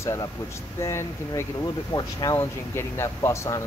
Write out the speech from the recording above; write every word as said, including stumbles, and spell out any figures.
Setup, which then can make it a little bit more challenging getting that bus on.